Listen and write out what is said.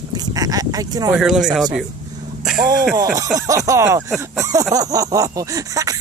I can. Well, here, let me help you. Oh.